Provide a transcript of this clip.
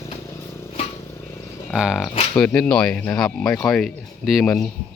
ฝืดนิดหน่อยนะครับ ไม่ค่อยดีเหมือน